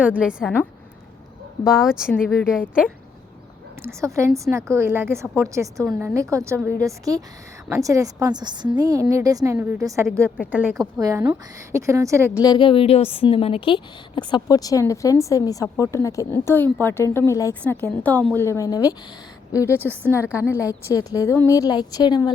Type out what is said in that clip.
వదిలేసాను. బాగా వచ్చింది వీడియో అయితే. సో ఫ్రెండ్స్, నాకు ఇలాగే సపోర్ట్ చేస్తూ ఉండండి. కొంచెం వీడియోస్కి మంచి రెస్పాన్స్ వస్తుంది. ఎన్ని డేస్ నేను వీడియో సరిగ్గా పెట్టలేకపోయాను. ఇక్కడ నుంచి రెగ్యులర్గా వీడియో వస్తుంది మనకి. నాకు సపోర్ట్ చేయండి ఫ్రెండ్స్. మీ సపోర్ట్ నాకు ఎంతో ఇంపార్టెంట్. మీ లైక్స్ నాకు ఎంతో అమూల్యమైనవి. వీడియో చూస్తున్నారు కానీ లైక్ చేయట్లేదు. మీరు లైక్ చేయడం వల్ల.